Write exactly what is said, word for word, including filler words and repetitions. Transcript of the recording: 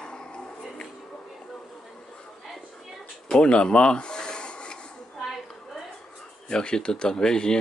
Ona ma, jak się to tak weźmie,